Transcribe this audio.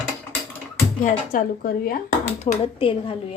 Gas चालू करूया आणि थोडं तेल घालूया.